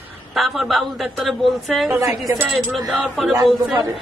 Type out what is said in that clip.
তারপর বাবুল ডাক্তারে বলছে চিকিৎসা এগুলো দেওয়ার পরে বলছে।